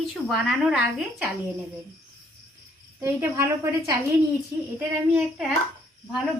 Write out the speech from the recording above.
কিছু বানানোর আগে চালিয়ে নেবেন। তো এইটা ভালো করে চালিয়ে নিয়েছি। এটার আমি একটা ভালো